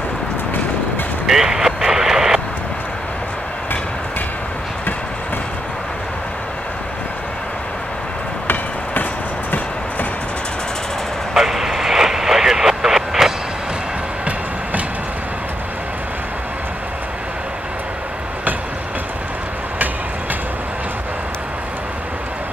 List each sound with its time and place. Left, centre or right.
1.2 s radio: centre
11.3 s vehicle: centre